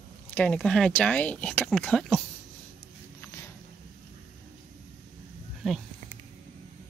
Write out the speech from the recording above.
Cây này có hai trái, cắt được hết luôn. Này.